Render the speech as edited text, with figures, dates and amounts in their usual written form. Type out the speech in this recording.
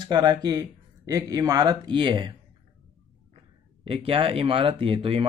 कह रहा है कि एक इमारत ये है, ये क्या है, इमारत ये, तो।